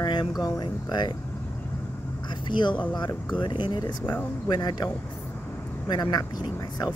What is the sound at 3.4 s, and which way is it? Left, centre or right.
Speech, left.